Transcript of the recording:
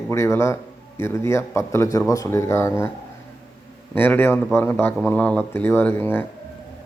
கூடிய விலை இறுதியாக 10 லட்ச ரூபா சொல்லியிருக்காங்க. நேரடியாக வந்து பாருங்கள், டாக்குமெண்ட்லாம் நல்லா தெளிவாக இருக்குங்க.